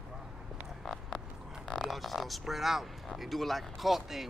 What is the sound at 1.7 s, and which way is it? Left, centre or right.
Speech, centre.